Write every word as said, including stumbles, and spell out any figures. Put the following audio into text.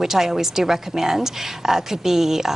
Which I always do recommend, uh, could be uh,